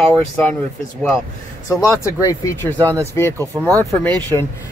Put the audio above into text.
Power sunroof as well. So lots of great features on this vehicle. For more information,